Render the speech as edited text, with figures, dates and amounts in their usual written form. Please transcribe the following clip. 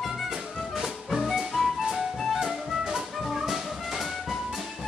(no speech)